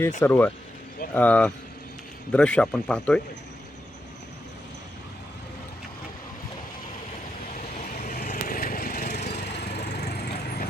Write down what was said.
हे सर्व दृश्य आपण पाहतोय.